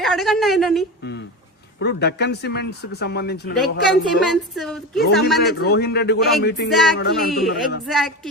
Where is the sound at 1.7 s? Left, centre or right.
Left.